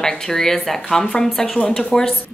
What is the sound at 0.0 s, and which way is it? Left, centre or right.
Speech, centre.